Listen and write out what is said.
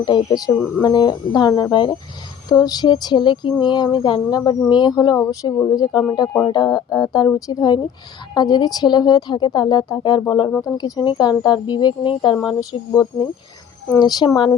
টাইপের, সে মানে ধারণার বাইরে। তো সে ছেলে কি মেয়ে আমি জানি না, বাট মেয়ে হলে অবশ্যই বলবো যে কমেন্টটা করাটা তার উচিত হয়নি। আর যদি ছেলে হয়ে থাকে তাহলে আর তাকে আর বলার মতন কিছু নেই, কারণ তার বিবেক নেই, তার মানসিক বোধ নেই, সে মানুষ।